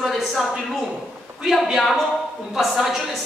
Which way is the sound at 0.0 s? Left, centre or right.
Centre.